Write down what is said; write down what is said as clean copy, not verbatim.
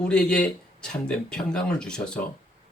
우리에게 참된 평강을 주셔서.